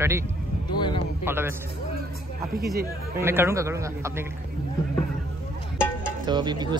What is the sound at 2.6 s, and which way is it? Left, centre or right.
Speech, centre.